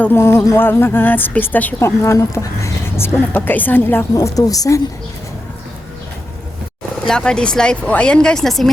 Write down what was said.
Almond, walnuts, pistachio, kung ano-ano pa. Diyos ko, napagkaisa nila akong utusan. Lakad is life. O, ayan guys, nasi.